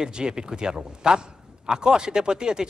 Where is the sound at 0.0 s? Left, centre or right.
Right.